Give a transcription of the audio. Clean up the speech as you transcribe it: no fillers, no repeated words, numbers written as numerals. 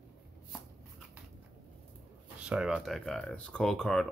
Sorry about that, guys. Code card